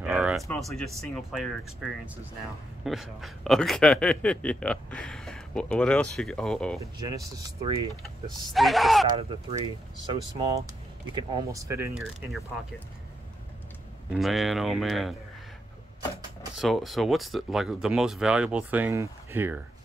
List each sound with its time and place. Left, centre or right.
0.0 s a sound: centre
0.5 s a man's voice: centre
6.8 s speech: centre
8.5 s a man's voice: centre
9.1 s speech: right; by 12.8 s centre
14.1 s a man's voice: centre
16.5 s a man's voice: centre